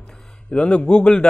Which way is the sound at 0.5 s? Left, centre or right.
Left.